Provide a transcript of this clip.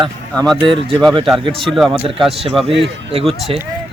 আমাদের যেভাবে টার্গেট ছিল আমাদের কাজ সেভাবেই এগুচ্ছে।